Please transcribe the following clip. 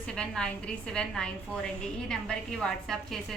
793794 అండి. ఈ నెంబర్కి వాట్సాప్ చేసే.